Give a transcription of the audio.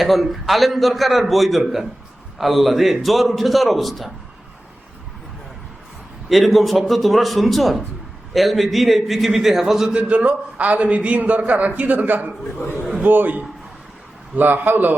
এখন আলেম দরকার আর বই দরকার। আল্লাহ রে, জ্বর উঠে যাওয়ার অবস্থা। এরকম শব্দ তোমরা শুনছো? এলমে দিন এই পৃথিবীতে হেফাজতের জন্য আলেমী দিন দরকার, আর কি দরকার? বই। লা হাওলা।